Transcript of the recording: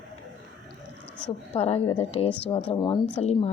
ಸೂಪರಾಗಿರುತ್ತೆ taste ಮಾತ್ರ. ಒಂದ್ಸಲ.